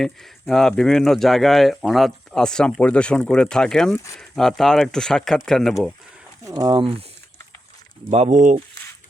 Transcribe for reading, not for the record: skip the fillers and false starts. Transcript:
বিভিন্ন জায়গায় অনাথ আশ্রম পরিদর্শন করে থাকেন, তার একটু সাক্ষাৎকার নেব। বাবু।